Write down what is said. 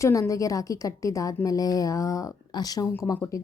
ನಂದುಗೆ ರಾಖಿ ಕಟ್ಟಿದಾದಮೇಲೆ ಅರ್ಶಿನ ಕುಂಕುಮ ಕೊಟ್ಟಿದ್ದು.